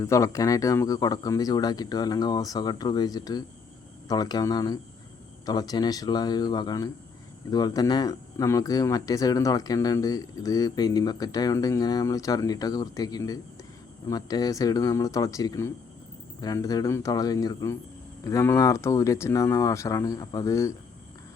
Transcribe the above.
ഇത് തുളയ്ക്കാനായിട്ട് നമുക്ക് കൊടക്കമ്പി ചൂടാക്കിയിട്ടോ അല്ലെങ്കിൽ ഓസോ കട്ടർ ഉപയോഗിച്ചിട്ട് തുളയ്ക്കാവുന്നതാണ്. തുളച്ചതിന് ശേഷമുള്ള ഒരു ഭാഗമാണ്. ഇതുപോലെ തന്നെ നമുക്ക് മറ്റേ സൈഡും തുളയ്ക്കേണ്ടതുണ്ട്. ഇത് പെയിൻറ്റിങ് ബക്കറ്റ് ആയതുകൊണ്ട് ഇങ്ങനെ നമ്മൾ ചുരണ്ടിയിട്ടൊക്കെ വൃത്തിയാക്കിയിട്ടുണ്ട്. മറ്റേ സൈഡ് നമ്മൾ തുളച്ചിരിക്കണം. രണ്ട് സൈഡും തുള കഴിഞ്ഞിരിക്കണം. ഇത് നമ്മൾ നേരത്തെ ഊരി വെച്ചിട്ടുണ്ടായിരുന്ന വാഷറാണ്. അപ്പോൾ അത്.